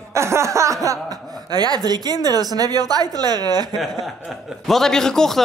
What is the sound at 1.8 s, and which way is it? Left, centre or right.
Speech, right.